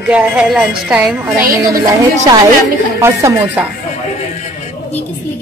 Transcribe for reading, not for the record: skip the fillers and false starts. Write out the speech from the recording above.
गया है lunch time और हमें मिला है चाय और समोसा।